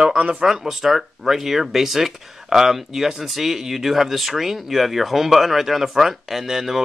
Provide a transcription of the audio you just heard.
So on the front, we'll start right here, basic. You guys can see you do have the screen, you have your home button right there on the front, and then the